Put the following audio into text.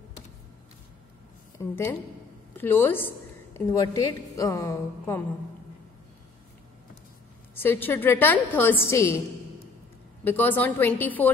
And then close inverted comma. So it should return Thursday because on 24th.